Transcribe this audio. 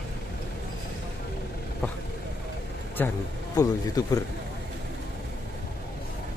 Wah, jan full YouTuber.